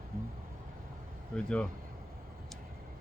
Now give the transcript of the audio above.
그저.